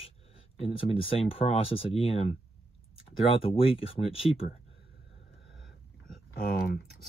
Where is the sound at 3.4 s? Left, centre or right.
Left.